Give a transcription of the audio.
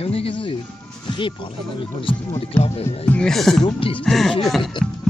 Nog neet gezeen. Reep al, ich mót die klappe. Ich mót die.